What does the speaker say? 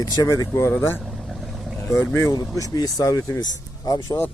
Yetişemedik bu arada. Ölmeyi unutmuş bir istavritimiz. Abi şöyle.